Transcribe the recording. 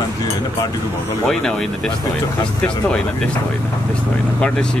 होइन, पार्टीको भएको होइन, त्यस्तो होइन, त्यस्तो होइन, त्यस्तो होइन, त्यस्तो होइन। कर्टेसी।